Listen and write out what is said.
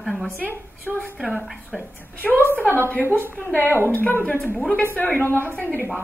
한 것이 쇼호스트라고 할 수가 있죠. 쇼호스트가 나 되고 싶은데 어떻게 하면 될지 모르겠어요. 이러는 학생들이.